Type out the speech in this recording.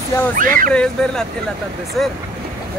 Siempre es ver el atardecer.